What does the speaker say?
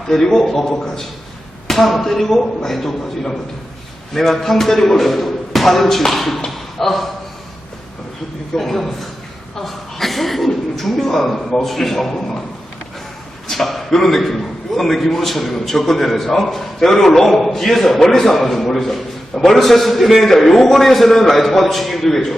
때리고 어퍼까지, 탕 때리고 라이트 훅까지 이런 것들. 내가 탕 때리고 라이트 body를 칠 수 있고. 아, 준비가 마우스에서 안 보나. 자, 이런 느낌으로 쳐주면 접근전에서. 자, 그리고 long, 뒤에서, 멀리서 한번 좀, 멀리서. 멀리서 했을 때는, 자, 요 거리에서는 라이트 body 치기 힘들겠죠.